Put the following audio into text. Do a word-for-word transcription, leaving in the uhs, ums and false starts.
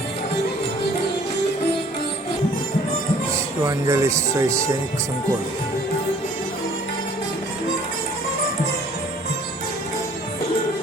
शिवांजली शैक्षणिक संकुल.